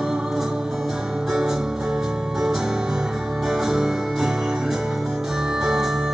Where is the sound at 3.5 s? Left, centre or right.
Centre.